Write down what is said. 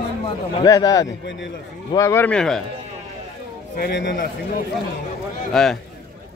Verdade. Vou agora, minha joia. Serenando assim não. É.